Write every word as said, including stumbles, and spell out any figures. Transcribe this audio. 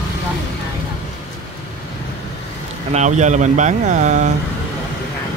Nào giờ là mình bán uh,